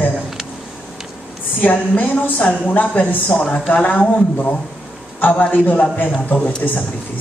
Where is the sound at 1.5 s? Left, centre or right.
Left.